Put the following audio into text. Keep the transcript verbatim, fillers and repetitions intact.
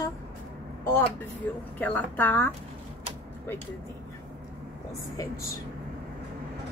Óbvio que ela tá, coitadinha, com sede.